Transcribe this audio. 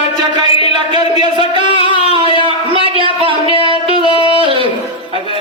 कैरीला करते सकाया. माझ्या पाहुण्यात. अगं.